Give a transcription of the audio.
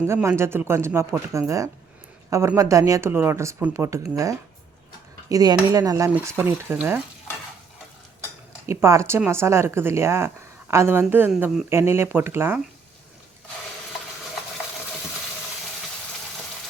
மஞ்சத்தூள் கொஞ்சமாக போட்டுக்கோங்க. அப்புறமா தனியாத்தூள் ஒரு 1.5 ஸ்பூன் போட்டுக்கோங்க. இது எண்ணெயில் நல்லா மிக்ஸ் பண்ணி விட்டுக்கோங்க. இப்போ அரைச்ச மசாலா இருக்குது இல்லையா, அது வந்து இந்த எண்ணெயிலே போட்டுக்கலாம்.